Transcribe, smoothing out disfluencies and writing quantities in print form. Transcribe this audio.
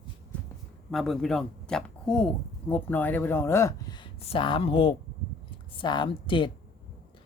มาเบิ่งพี่น้องจับคู่งบน้อยได้อพี่น้องเด้อ36 37